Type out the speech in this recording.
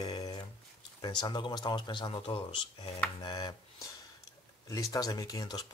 Pensando como estamos pensando todos en listas de 1500.